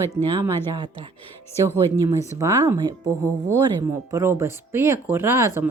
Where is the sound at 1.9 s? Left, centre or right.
Centre.